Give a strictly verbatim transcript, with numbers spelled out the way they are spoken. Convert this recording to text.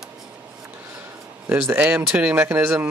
There's the A M tuning mechanism.